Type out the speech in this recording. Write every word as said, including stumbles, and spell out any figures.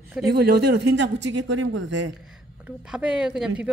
이걸 여대로 된장국찌개 끓여 먹어도 돼. 그리고 밥에 그냥 비벼.